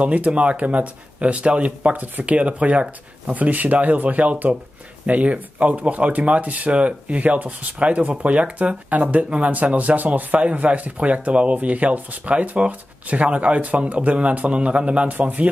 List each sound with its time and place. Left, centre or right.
0.0 s a man's voice: right